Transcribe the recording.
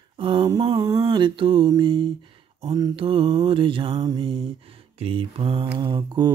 আমার তুমি অন্তর্যামী, কৃপা।